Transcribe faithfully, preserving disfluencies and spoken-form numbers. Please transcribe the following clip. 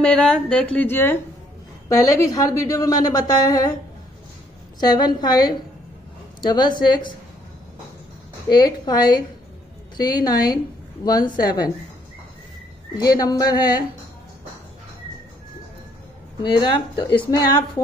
मेरा देख लीजिए, पहले भी हर वीडियो में मैंने बताया है, seven five double six eight five three nine one seven ये नंबर है मेरा। तो इसमें आप।